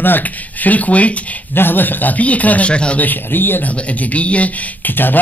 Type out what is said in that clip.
هناك في الكويت نهضة ثقافية، كانت نهضة شعرية، نهضة أدبية، كتابات.